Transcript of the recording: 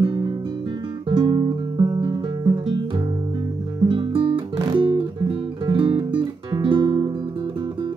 (no speech)